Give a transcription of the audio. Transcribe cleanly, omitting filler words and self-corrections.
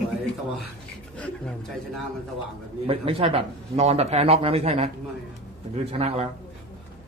วยสว่าง ชัยชนะมันสว่างแบบนี้ ไม่ใช่แบบนอนแบบแพ้น็อกนะไม่ใช่นะ ไม่ครับ คือชนะแล้ว